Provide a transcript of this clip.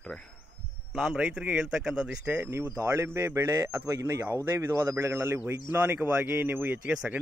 ನಾನು ರೈತರಿಗೆ ಹೇಳ್ತಕ್ಕಂಥದ್ದು ಇಷ್ಟೇ, ನೀವು ದಾಳಿಂಬೆ ಬೆಳೆ ಅಥವಾ ಇನ್ನು ಯಾವುದೇ ವಿಧವಾದ ಬೆಳೆಗಳಲ್ಲಿ ವೈಜ್ಞಾನಿಕವಾಗಿ ನೀವು ಹೆಚ್ಚಿಗೆ ಸಗಣಿ.